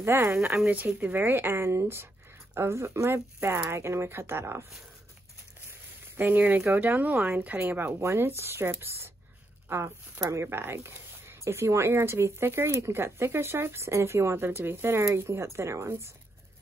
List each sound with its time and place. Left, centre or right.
0.0 s speech: right
0.7 s speech: right
6.1 s speech: right
8.0 s a woman's voice: right